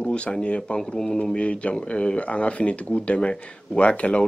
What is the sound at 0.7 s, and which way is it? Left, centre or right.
Speech, centre.